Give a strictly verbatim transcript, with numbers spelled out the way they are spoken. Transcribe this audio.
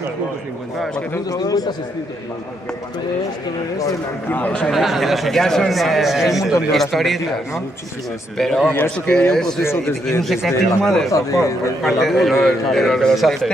cuatrocientos cincuenta, seiscientos. Todo esto, todo es Ya son eh, historietas, ¿no? Pero vamos, que es eh, y un secretismo del copón por parte de los, de los, de los.